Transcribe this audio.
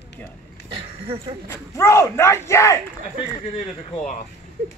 Got it. Bro, not yet! I figured you needed to cool off.